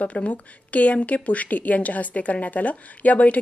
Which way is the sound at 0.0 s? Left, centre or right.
Left.